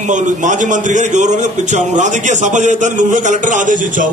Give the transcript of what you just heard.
మాజీ మంత్రి గారి గౌరవంగా ఇచ్చాము. రాజకీయ సభ చేద్దాన్ని నువ్వే కలెక్టర్ ఆదేశించావు.